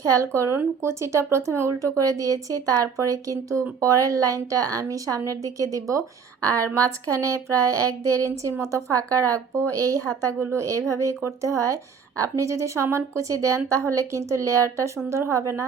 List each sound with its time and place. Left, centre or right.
0.1 s speech: right